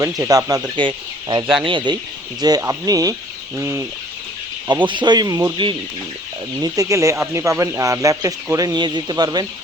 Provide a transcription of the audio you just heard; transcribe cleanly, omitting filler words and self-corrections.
সেটা আপনাদেরকে জানিয়ে দেই যে আপনি অবশ্যই মুরগি নিতে গেলে আপনি পাবেন ল্যাব টেস্ট করে নিয়ে যেতে পারবেন।